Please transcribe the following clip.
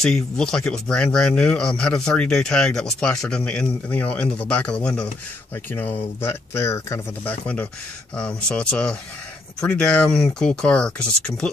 Looked like it was brand new. Had a 30-day tag that was plastered in the into the back of the window, like, you know, back there, kind of in the back window. So it's a pretty damn cool car because it's completely